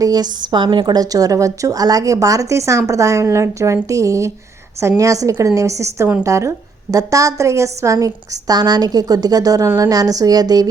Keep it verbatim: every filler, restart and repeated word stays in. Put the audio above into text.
స్వామిని కూడా చూడవచ్చు. అలాగే భారతీయ సాంప్రదాయంలో ఉన్నటువంటి సన్యాసులు ఇక్కడ నివసిస్తూ ఉంటారు. దత్తాత్రేయ స్వామి స్థానానికి కొద్దిగా దూరంలోనే అనసూయాదేవి.